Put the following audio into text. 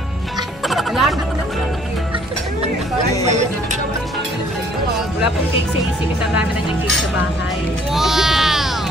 Lagi na. Wala pong cake si Easy kasi ang dami na niyang cake sa bahay. Wow!